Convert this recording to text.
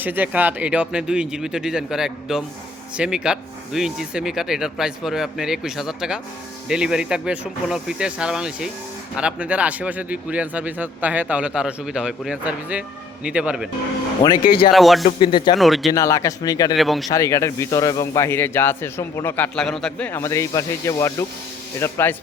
সে যে খাট, এটাও আপনি 2 ইঞ্চির ভিতর ডিজাইন করা, একদম সেমি কাঠ, 2 ইঞ্চি সেমি কাঠ। এটার প্রাইস পড়বে আপনার 21,000 টাকা। ডেলিভারি থাকবে সম্পূর্ণ ফ্রিতে সারা বাংলাদেশেই। আর আপনাদের আশেপাশে যদি কুরিয়ার সার্ভিস থাকে তাহলে তারও সুবিধা হয়, কুরিয়ার সার্ভিসে নিতে পারবেন। অনেকেই যারা ওয়ার্ডরোব কিনতে চান, অরিজিনাল আকাশমণি কাঠের এবং শাড়ি কাঠের ভিতরে এবং বাহিরে যা আছে সম্পূর্ণ কাঠ লাগানো থাকবে। আমাদের এই পাশে যে ওয়ার্ডরোব, এটার প্রাইস।